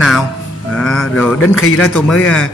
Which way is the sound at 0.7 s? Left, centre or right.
Centre.